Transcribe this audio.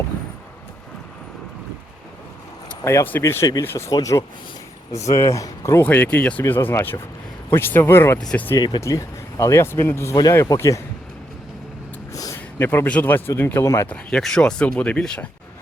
А я все більше і більше сходжу з круга, який я собі зазначив. Хочеться вирватися з цієї петлі, але я собі не дозволяю, поки не пробіжу 21 кілометр. Якщо сил буде більше,